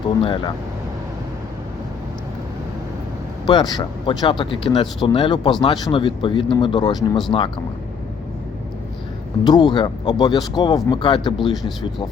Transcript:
Тунеля. Перше. Початок і кінець тунелю позначено відповідними дорожніми знаками. Друге. Обов'язково вмикайте ближнє світло.